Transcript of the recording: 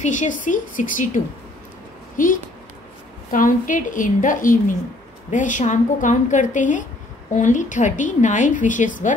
Fishes थी? 62। He counted in the evening, वह शाम को काउंट करते हैं। Only 39 fishes were.